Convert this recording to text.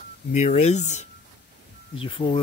Mirrors. Is your four-wheel.